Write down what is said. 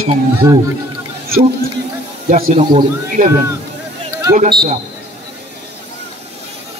Sangha shoot, jersey number 11, golden club.